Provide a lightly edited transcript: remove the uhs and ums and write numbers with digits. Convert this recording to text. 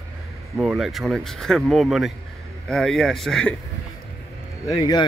More electronics, more money. Yeah, so there you go.